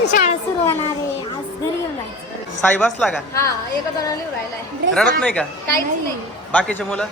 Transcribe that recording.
शाळा सुरू होणार आहे, आज घरी घेऊन जायचं. साई बसला का? हा, एकच जण लिहून राहिलाय. रडत नाही का? काहीच नाही. बाकीचे मुलं?